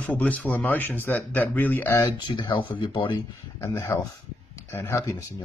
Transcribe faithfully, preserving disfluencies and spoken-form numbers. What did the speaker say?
Blissful emotions that, that really add to the health of your body and the health and happiness in your